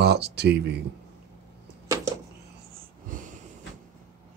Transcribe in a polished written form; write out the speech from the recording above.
Arts TV.